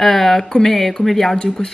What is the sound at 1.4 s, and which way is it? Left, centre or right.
Speech, left.